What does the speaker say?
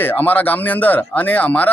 અમારા ગામની અંદર અને અમારા.